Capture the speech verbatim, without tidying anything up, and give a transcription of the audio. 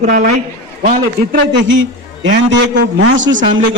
कुरालाई उहाँले भित्रैदेखि ध्यान दिएको महसुस हामीले।